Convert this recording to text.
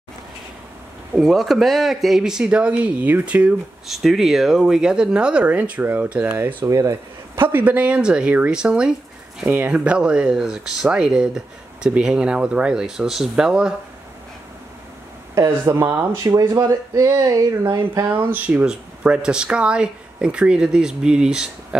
Welcome back to ABCDoggy YouTube Studio. We got another intro today. So we had a puppy bonanza here recently, and Bella is excited to be hanging out with Riley. So this is Bella as the mom. She weighs about 8 or 9 pounds. She was bred to Sky and created these beauties.